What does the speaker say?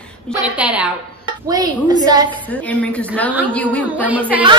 Check that out. Wait a sec. Emery, because knowing you, we film a video.